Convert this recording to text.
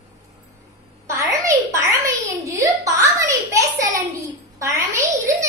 பழமை பழமை என்று பாவனை பேசலன்றி பழமை இருந்த.